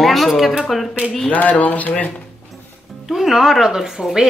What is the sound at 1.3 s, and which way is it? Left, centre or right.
Speech, left.